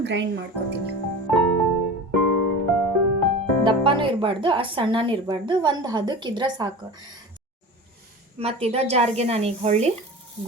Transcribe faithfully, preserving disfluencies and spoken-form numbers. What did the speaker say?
Grind ಮಾಡ್ಕೋತೀನಿ. ದಪ್ಪನೂ ಇರಬಾರ್ದು, ಅಷ್ಟು ಸಣ್ಣನೂ ಇರಬಾರ್ದು, ಒಂದು ಹದಕ್ಕಿದ್ರೆ ಸಾಕು. ಮತ್ತು ಇದ ಜಾರ್ಗೆ ನಾನೀಗ ಹೊಳ್ಳಿ.